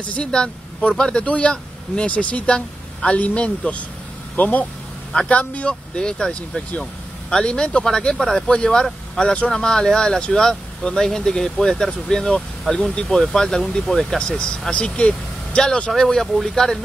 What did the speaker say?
Necesitan, por parte tuya, necesitan alimentos como a cambio de esta desinfección. ¿Alimentos para qué? Para después llevar a la zona más alejada de la ciudad, donde hay gente que puede estar sufriendo algún tipo de falta, algún tipo de escasez. Así que ya lo sabés, voy a publicar el